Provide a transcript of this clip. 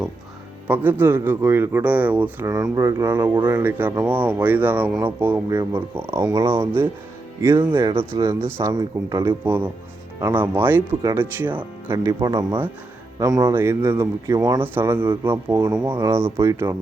பக்கத்தில் இருக்க கோயில் கூட ஒரு சில நண்பர்களால் உடல்நிலை காரணமாக வயதானவங்களாம் போக முடியாமல் இருக்கும். அவங்களாம் வந்து இருந்த இடத்துல இருந்து சாமி கும்பிட்டாலே போதும். ஆனால் வாய்ப்பு கிடச்சியா கண்டிப்பாக நம்மளால் எந்தெந்த முக்கியமான ஸ்தலங்களுக்கெல்லாம் போகணுமோ அங்கெல்லாம் அதை போயிட்டு வரணும்.